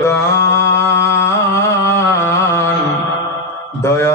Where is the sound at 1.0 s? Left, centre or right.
Centre.